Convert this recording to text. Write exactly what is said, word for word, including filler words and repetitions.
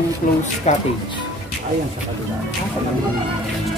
Close cottage. Ayan sa kabila. Ah, sa kabila.